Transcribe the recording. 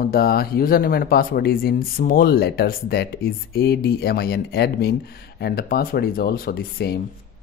The username and password is in small letters, that is admin admin, and the password is also the same.